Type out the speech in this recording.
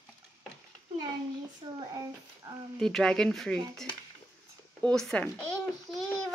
Nou hierso is Die dragon fruit. Awesome. En hier.